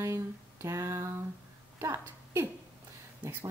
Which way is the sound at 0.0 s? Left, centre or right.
Right.